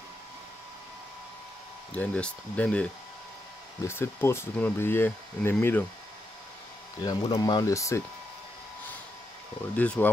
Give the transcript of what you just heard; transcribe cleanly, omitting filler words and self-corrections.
Then the seat post is going to be here in the middle. Then I'm going to mount the seat. So this is what I